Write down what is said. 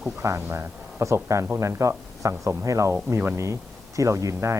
คุกคลานมา ประสบการณ์พวกนั้นก็สั่งสมให้เรามีวันนี้ที่เรายืนได้